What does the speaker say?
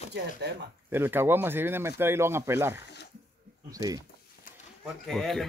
Pero el caguama se viene a meter ahí lo van a pelar. Sí. Porque él.